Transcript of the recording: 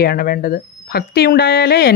വേണ്ടത്. ഭക്തി ഉണ്ടായാലേ.